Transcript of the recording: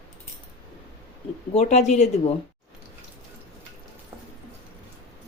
গোটা জিরে দেব।